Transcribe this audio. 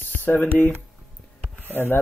70, and that